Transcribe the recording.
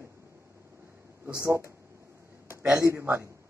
दोस्तों, पहली बीमारी।